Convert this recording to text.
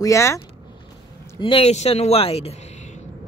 Yeah? Nationwide.